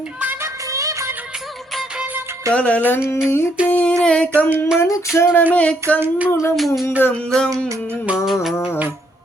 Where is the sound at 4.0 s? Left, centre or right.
Centre.